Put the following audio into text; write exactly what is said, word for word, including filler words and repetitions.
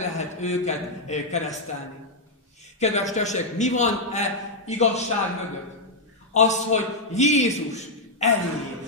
Lehet őket keresztelni. Kedves testvérek, mi van e igazság mögött? Az, hogy Jézus elég.